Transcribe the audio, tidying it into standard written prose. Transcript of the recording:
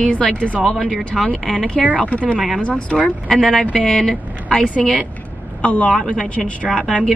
These like dissolve under your tongue, Anicare. I'll put them in my Amazon store. And then I've been icing it a lot with my chin strap, but I'm